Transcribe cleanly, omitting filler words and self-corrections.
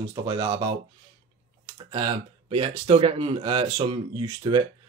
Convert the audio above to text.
And stuff like that about. But yeah, still getting some used to it.